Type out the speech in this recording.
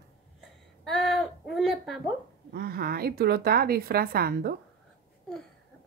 Ah, una pavo. Ajá, y tú lo estás disfrazando.